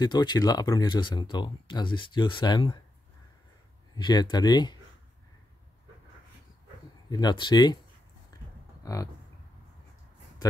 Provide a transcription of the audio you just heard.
Toho čidla a proměřil jsem to a zjistil jsem, že tady 1,3 a